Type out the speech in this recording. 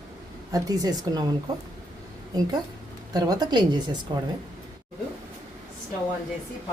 అది తీసేసుకున్నాం అనుకో, ఇంకా తర్వాత క్లీన్ చేసేసుకోవడమే. ఇప్పుడు స్టవ్ ఆన్ చేసి.